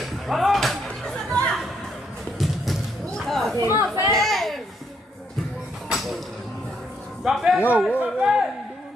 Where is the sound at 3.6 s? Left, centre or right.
Right.